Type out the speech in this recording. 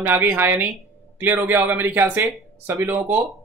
में आ गई, हाँ या नहीं? क्लियर हो गया होगा मेरे ख्याल से सभी लोगों को।